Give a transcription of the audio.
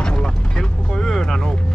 Mulla kelpuko yönä.